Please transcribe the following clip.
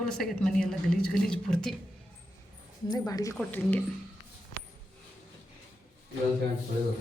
ಹೊಲಸಾಗೈತೆ ಮನೆ ಎಲ್ಲ, ಗಲೀಜು ಗಲೀಜು ಪೂರ್ತಿ. ಸುಮ್ಮನೆ ಬಾಡಿಗೆ ಕೊಟ್ರಿ ಹಿಂಗೆ.